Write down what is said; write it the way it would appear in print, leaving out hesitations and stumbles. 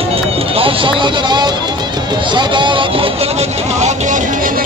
ماشاءاللہ جناب، سردار عبدالمجید خان۔